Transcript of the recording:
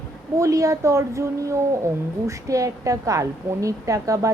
বলিয়া তর্জনী ও অঙ্গুষ্ঠে একটা কাল্পনিক টাকা।